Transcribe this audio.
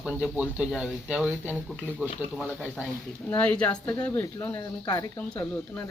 आपण जे बोलतो ज्यावेळी, त्यावेळी त्यांनी कुठली गोष्ट तुम्हाला काय सांगितली? नाही, जास्त काय भेटलो नाही, कारण कार्यक्रम चालू होता ना.